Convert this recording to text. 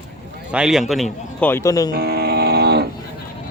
สายเลี้ยงตัวนี้พ่ออีกตัวหนึ่ง